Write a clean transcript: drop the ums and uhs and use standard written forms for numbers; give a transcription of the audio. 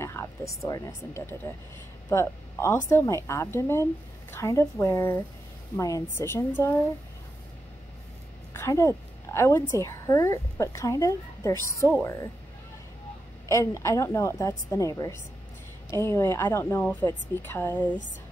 Have this soreness and da da da. But also my abdomen, kind of where my incisions are, kind of, I wouldn't say hurt, but kind of they're sore. And I don't know, that's the neighbors. Anyway, I don't know if it's because